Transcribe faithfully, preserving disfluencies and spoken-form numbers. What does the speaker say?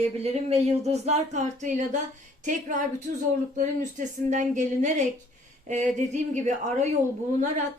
Diyebilirim ve yıldızlar kartıyla da tekrar bütün zorlukların üstesinden gelinerek, dediğim gibi ara yol bulunarak.